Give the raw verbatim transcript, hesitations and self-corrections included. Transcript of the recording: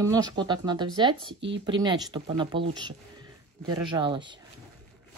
Немножко вот так надо взять и примять, чтобы она получше держалась.